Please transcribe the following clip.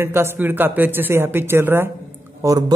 का स्पीड काफी अच्छे से यहाँ पे चल रहा है और।